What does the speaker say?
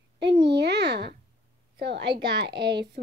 And yeah, so I got a